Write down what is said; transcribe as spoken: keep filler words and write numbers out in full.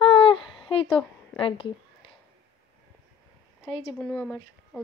আর এই তো আর কি। এই যে বুনু আমার।